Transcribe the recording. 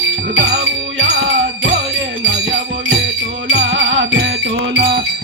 जाऊया जोडे ना यावो वेटोला भेटोला.